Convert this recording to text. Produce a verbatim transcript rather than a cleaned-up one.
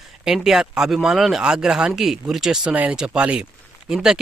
ఎన్టీఆర్ అభిమానులను ఆగ్రహానికి గురిచేస్తున్నాయని చెప్పాలి. ఇంతకీ.